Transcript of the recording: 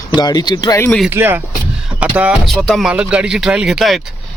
गाडीची ट्रायल मी घेतल्या, आता स्वतः मालक गाडीची ट्रायल घेत आहेत.